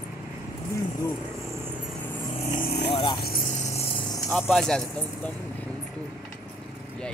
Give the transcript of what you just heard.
Lindo. Bora. Rapaziada, então tamo junto. E aí?